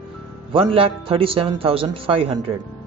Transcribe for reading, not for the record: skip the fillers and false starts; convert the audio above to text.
1,37,500.